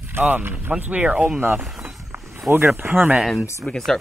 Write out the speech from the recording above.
Once we are old enough, we'll get a permit and we can start.